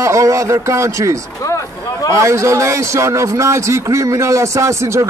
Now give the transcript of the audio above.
or other countries. Isolation of Nazi criminal assassins.